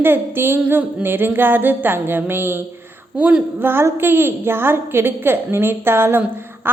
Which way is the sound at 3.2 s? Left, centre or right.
Right.